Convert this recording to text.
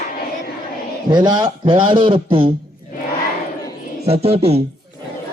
खेळाडू वृत्ती, सचोटी.